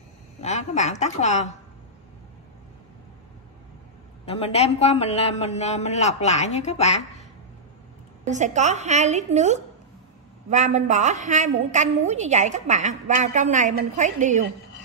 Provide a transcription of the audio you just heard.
Đó, các bạn tắt lò. Rồi mình đem qua mình lọc lại nha các bạn. Mình sẽ có 2 lít nước và mình bỏ 2 muỗng canh muối như vậy các bạn vào trong này, mình khuấy đều.